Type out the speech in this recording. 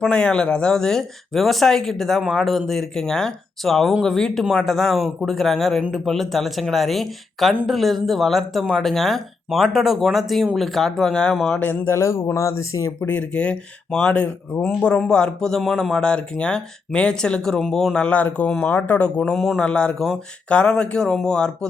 விற்பனையாளர், அதாவது விவசாயிக்கிட்ட தான் மாடு வந்து இருக்குங்க. ஸோ அவங்க வீட்டு மாட்டை தான் அவங்க கொடுக்குறாங்க. ரெண்டு பல்லு தலைச்சங்கடாரி, கன்றுலேருந்து வளர்த்த மாடுங்க. மாட்டோட குணத்தையும் உங்களுக்கு காட்டுவாங்க. மாடு எந்த அளவுக்கு குணாதிசயம் எப்படி இருக்குது, மாடு ரொம்ப ரொம்ப அற்புதமான மாடாக இருக்குங்க. மேய்ச்சலுக்கு ரொம்பவும் நல்லாயிருக்கும். மாட்டோட குணமும் நல்லாயிருக்கும். கறவைக்கும் ரொம்ப அற்புதம்.